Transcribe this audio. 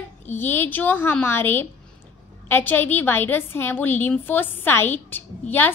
ये जो हमारे HIV virus हैं वो लिम्फोसाइट या